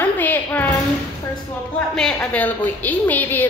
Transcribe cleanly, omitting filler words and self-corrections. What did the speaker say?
One bedroom, first floor apartment available immediately.